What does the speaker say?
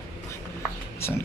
Send.